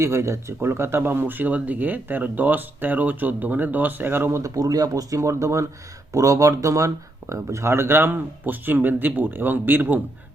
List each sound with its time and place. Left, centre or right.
0.0 s speech: right
4.4 s speech: right